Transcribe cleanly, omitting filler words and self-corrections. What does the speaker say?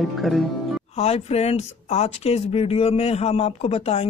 करें। Hi friends, आज के इस वीडियो में हम आपको बताएंगे।